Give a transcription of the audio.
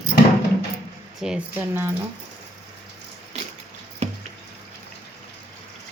చేస్తున్నాను.